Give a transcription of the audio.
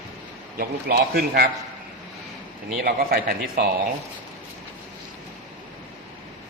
ยกลูกล้อขึ้นครับ ทีนี้เราก็ใส่แผ่นที่2